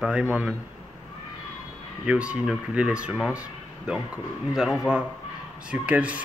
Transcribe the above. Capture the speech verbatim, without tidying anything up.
Moi-même. J'ai aussi inoculé les semences. Donc nous allons voir sur quel